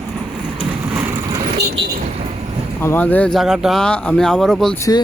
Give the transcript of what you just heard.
আমাদের জায়গাটা আমি আবারও বলছি।